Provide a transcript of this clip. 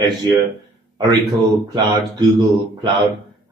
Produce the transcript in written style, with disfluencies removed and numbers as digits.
Azure, Oracle Cloud, Google Cloud.